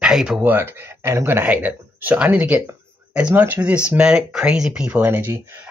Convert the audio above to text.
Paperwork, and I'm going to hate it. So I need to get as much of this manic, crazy people energy.